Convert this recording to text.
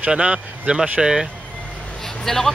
שנה, זה מה ש... זה לא רק.